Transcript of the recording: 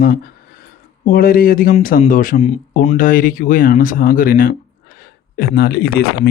വളരെയധികം സന്തോഷം ഉണ്ടായിരിക്കുകയാണ് സാഗറിന്. എന്നാൽ ഇതേ സമയം.